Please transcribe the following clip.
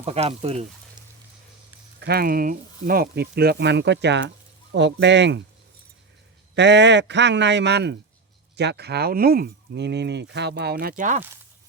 ประกามปืน ข้างนอกนี่เปลือกมันก็จะออกแดง แต่ข้างในมัน จะขาวนุ่ม นี่นี่นี่ขาวเบานะจ๊ะ